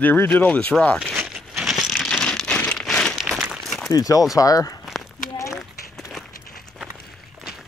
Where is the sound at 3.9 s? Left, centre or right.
Left.